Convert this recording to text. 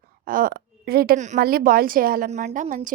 Return మళ్ళీ boil చేయాలన్నమాట. మంచి.